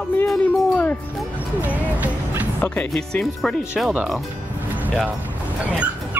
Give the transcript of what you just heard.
Me anymore. Okay, he seems pretty chill though. Yeah. Come here.